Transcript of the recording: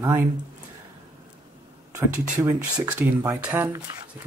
9, 22 inch 16 by 10. So you can